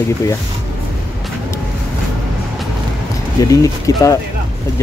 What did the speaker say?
Gitu ya. Jadi ini kita.